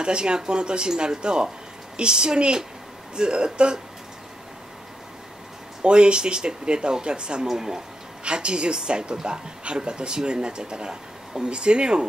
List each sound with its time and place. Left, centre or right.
0.0 s a woman's voice: right
5.8 s a woman's voice: right
7.4 s speech: centre
8.2 s a woman's voice: right